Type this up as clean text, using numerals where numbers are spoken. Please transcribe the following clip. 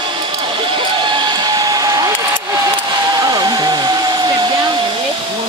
Oh, step down and lift.